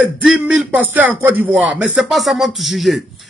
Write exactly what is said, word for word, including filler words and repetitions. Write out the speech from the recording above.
dix mille pasteurs en Côte d'Ivoire. Mais ce n'est pas ça mon sujet.